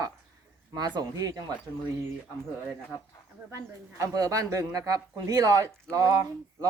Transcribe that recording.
มาส่งที่จังหวัดชลบุรีอำเภออะไรนะครับ อำเภอบ้านบึงค่ะ อำเภอบ้านบึงนะครับ คุณพี่รอ